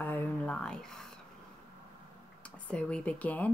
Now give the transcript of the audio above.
own life. So we begin.